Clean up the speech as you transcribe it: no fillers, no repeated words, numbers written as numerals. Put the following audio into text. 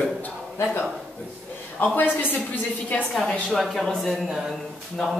D'accord. En quoi est-ce que c'est plus efficace qu'un réchaud à kérosène normal?